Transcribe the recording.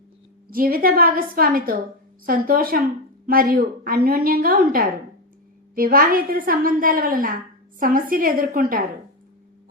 జీవిత భాగస్వామితో సంతోషం మరియు అన్యోన్యంగా ఉంటారు. వివాహేతర సంబంధాల వలన సమస్యలు ఎదుర్కొంటారు.